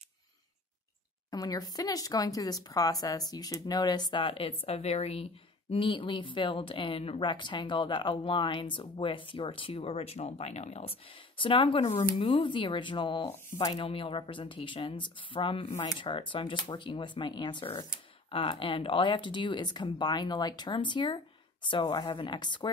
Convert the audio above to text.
And when you're finished going through this process, you should notice that it's a very neatly filled in rectangle that aligns with your two original binomials. So now I'm going to remove the original binomial representations from my chart. So I'm just working with my answer. And all I have to do is combine the like terms here. So I have an x squared.